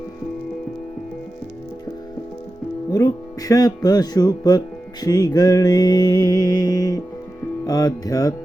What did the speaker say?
ವೃಕ್ಷ ಪಶು ಪಕ್ಷಿಗಳೇ. ಆಧ್ಯಾತ್ಮ.